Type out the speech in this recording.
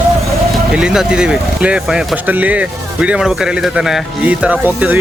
ಇಲ್ಲಿಂದ ಹತ್ತಿದೀವಿ. ಇಲ್ಲೇ ಫಸ್ಟಲ್ಲಿ ವಿಡಿಯೋ ಮಾಡ್ಬೇಕಾದ್ರೆ ಹೇಳಿದೆ ತಾನೆ, ಈ ಥರ ಹೋಗ್ತಿದ್ವಿ.